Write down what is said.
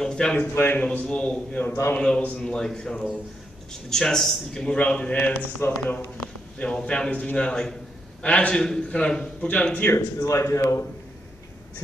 Families playing those little, dominoes and like, I don't know, the chess you can move around with your hands and stuff, families doing that. Like, I actually kind of broke down in tears because, like,